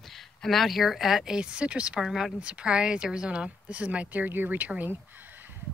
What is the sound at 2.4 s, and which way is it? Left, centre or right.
Speech, right.